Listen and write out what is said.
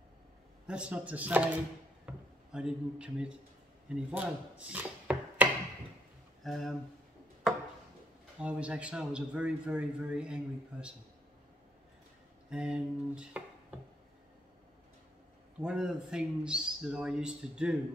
That's not to say I didn't commit any violence. I was a very, very, very angry person. And one of the things that I used to do